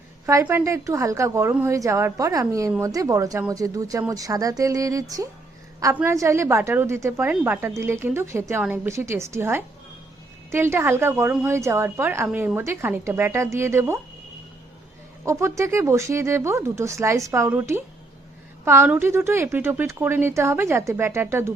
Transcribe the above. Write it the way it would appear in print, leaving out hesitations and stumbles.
Fry প্যানটা একটু হালকা গরম হয়ে যাওয়ার পর আমি এর মধ্যে বড় চামচে 2 চামচ সাদা তেল দিয়ে দিচ্ছি। আপনারা চাইলে বাটারও দিতে পারেন, বাটার দিলে কিন্তু খেতে অনেক বেশি টেস্টি হয়। তেলটা হালকা গরম হয়ে যাওয়ার পর আমি এর মধ্যে খানিকটা ব্যাটার দিয়ে দেব। ওপর থেকে বসিয়ে দেব দুটো স্লাইস পাউরুটি। পাউরুটি দুটো এপিট ওপিট করে নিতে হবে যাতে ব্যাটারটা দু